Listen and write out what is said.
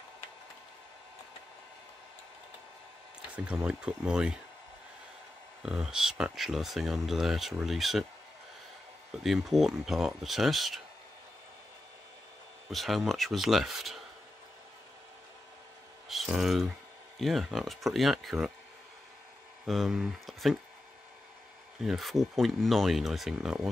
I think I might put my spatula thing under there to release it. But the important part of the test was how much was left. So yeah, that was pretty accurate. I think, yeah, 4.9 I think that was.